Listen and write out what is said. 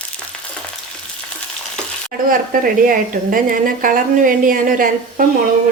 കടുക് വറുത്ത് റെഡി ആയിട്ടുണ്ട്. ഞാൻ കളറിന് വേണ്ടി ഞാനൊരല്പം മുളക്